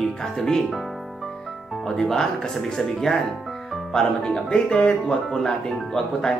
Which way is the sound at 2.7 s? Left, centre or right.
Centre.